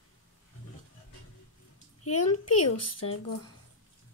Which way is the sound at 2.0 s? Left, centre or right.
Left.